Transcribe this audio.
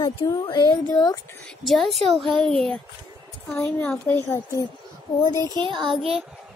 हूँ, एक दरख्त जड़ से उखड़ गया। आए मैं आपको दिखाती हूँ। वो देखे आगे।